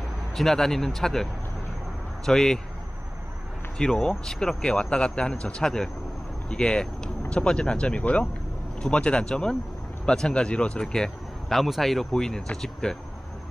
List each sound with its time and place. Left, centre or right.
0.4 s speech: centre
3.7 s speech: centre